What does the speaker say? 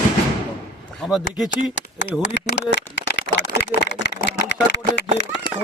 আমরা দেখেছি এই হরিপুরের আজকে যে মহিষাগড়ের যে।